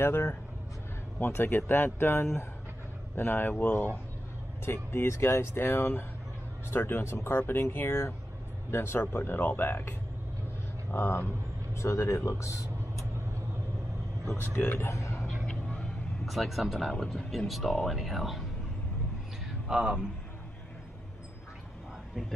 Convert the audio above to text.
Together. Once I get that done, then I will take these guys down, start doing some carpeting here, then start putting it all back, so that it looks good. Looks like something I would install anyhow. I think